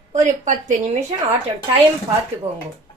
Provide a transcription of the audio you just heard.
ஒரு 10 நிமிஷம் ஆட்டம். டைம் பார்த்துக்கோங்க.